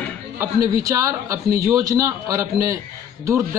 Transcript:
अपने विचार, अपनी योजना और अपने दूरदर्शी।